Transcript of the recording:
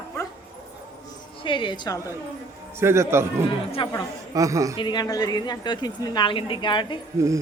అప్పుడు షేర్ చేయొచ్చు వాళ్ళతో. షేర్ చేస్తావు. చెప్పడం ఎన్ని గంటలు జరిగింది అంటే టోకెన్ ఇచ్చింది 4 గంటలకి కాబట్టి.